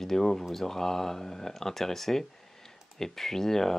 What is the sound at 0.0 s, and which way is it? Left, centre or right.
Speech, centre.